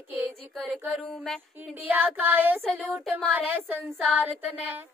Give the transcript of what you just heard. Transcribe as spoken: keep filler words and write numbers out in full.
के जिक्र करूं मैं, इंडिया का ये सलूट मारे संसार तने।